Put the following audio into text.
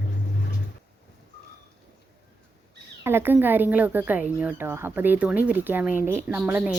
അലക്കും കാര്യങ്ങളൊക്കെ കഴിഞ്ഞു കേട്ടോ. അപ്പോൾ ദേ തുണി വിരിക്കാൻ വേണ്ടി നമ്മൾ.